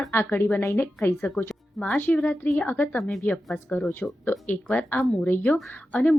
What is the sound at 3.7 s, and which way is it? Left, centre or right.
Speech, left.